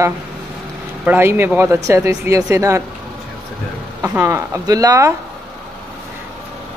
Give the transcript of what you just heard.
पढ़ाई में बहुत अच्छा है, तो इसलिए उसे ना, हाँ अब्दुल्ला।